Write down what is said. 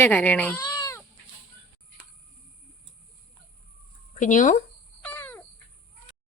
കരയണേ കുഞ്ഞു.